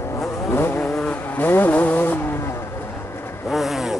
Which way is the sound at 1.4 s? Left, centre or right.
Left.